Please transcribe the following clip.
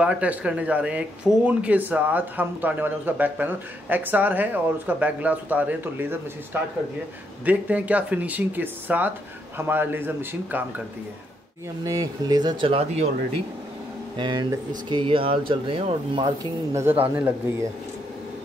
बार test करने जा रहे हैं एक फ़ोन के साथ। हम उतारने वाले हैं उसका back panel XR है और उसका बैक ग्लास उतार रहे हैं। तो laser machine start कर दी है, देखते हैं क्या फिनिशिंग के साथ हमारा लेज़र मशीन काम करती है। ये हमने लेज़र चला दी है ऑलरेडी एंड इसके ये हाल चल रहे हैं और मार्किंग नज़र आने लग गई है।